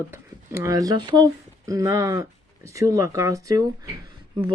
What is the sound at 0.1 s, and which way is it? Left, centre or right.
Speech, centre.